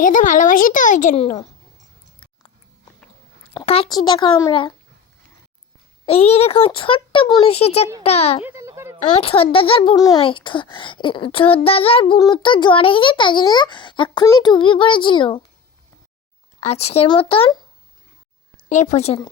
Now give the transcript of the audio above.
খেতে ভালোবাসি তো ওই জন্য খাচ্ছি। দেখো আমরা এদিকে দেখো ছোট্ট বোন এসেছে একটা, আমার ছোট দাদার বোন হয়। ছোট দাদার বোন তো জ্বর এসেছে, তার জন্য এক্ষুনি টুপি পরেছিল। আজকের মতন এই পর্যন্ত।